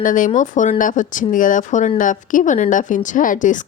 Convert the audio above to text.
అదేమో 4.5 వచ్చింది కదా, 4.5కి 1.5 ఇంచ్ యాడ్ చేసుకో.